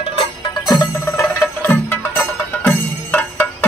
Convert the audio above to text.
(no speech)